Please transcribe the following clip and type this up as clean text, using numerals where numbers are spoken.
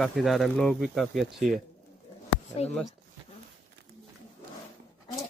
काफ़ी ज़्यादा, नोक भी काफ़ी अच्छी है, है ना, मस्त। अरे।